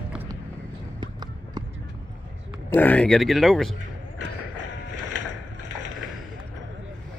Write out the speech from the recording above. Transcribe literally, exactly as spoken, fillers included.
You gotta get it over.